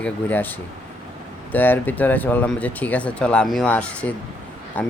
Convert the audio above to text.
ঘুরে আসি। তো এর ভিতরে এসে বললাম যে ঠিক আছে চল, আমিও আসছি। আমি।